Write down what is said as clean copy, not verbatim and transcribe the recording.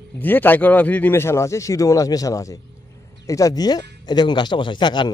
দিয়ে Trichoderma viride মেশানো আছে, সিউডোমোনাস মেশানো আছে, এটা দিয়ে এই দেখুন গাছটা বসাচ্ছি। থাক আর না।